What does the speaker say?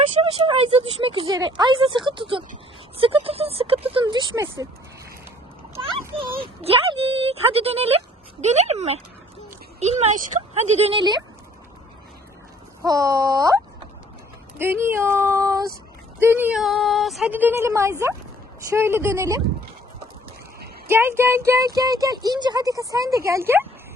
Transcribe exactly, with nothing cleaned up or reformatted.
Yavaş yavaş yavaş, Ayza düşmek üzere. Ayza sıkı tutun. Sıkı tutun, sıkı tutun, düşmesin. Geldik. Hadi dönelim. Dönelim mi? İnme aşkım. Hadi dönelim. Hop. Dönüyoruz. Dönüyoruz. Hadi dönelim Ayza. Şöyle dönelim. Gel gel gel gel gel. İnci hadi sen de gel gel.